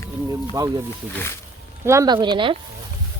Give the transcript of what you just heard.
এমনি বাউইয়া দিছে যে। লম্বা করে না?